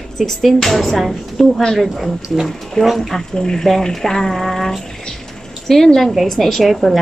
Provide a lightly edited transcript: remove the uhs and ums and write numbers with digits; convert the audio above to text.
16,280 yung aking benta. So, yun lang guys, na-share ko lang.